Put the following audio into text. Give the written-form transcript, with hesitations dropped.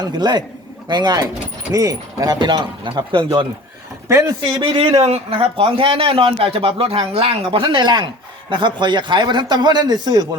ขึ้นเลย ง่ายๆ นี่นะครับพี่น้องนะครับ เครื่องยนต์เป็น 4BD1 นะครับของแท้แน่นอนแบบฉบับรถห่างล่างกับท่านในล่างนะครับคอยอยากขายว่าท่านตำว่าท่านได้ซื้อ